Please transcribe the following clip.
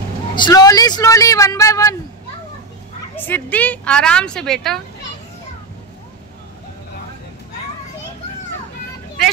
Slowly slowly, one by one. Siddhi आराम से बेटा।